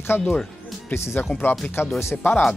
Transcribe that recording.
Aplicador. Precisa comprar o aplicador separado.